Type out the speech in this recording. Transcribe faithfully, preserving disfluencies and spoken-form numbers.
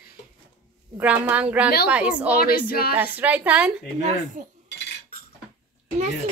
Grandma and Grandpa Milk or is always with water, Josh? us. Right, Han? Amen. Nothing.